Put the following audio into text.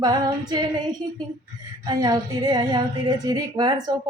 બા આમ છે નહીં, અહીંયા આવતી રે, અહીંયા આવતી રે, જીરીક વાર સોફા.